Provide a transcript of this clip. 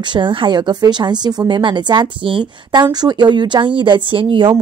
成，还有个非常幸福美满的家庭。当初由于张译的前女友。